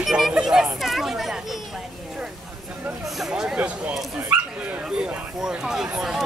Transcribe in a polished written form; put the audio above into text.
Disqualified.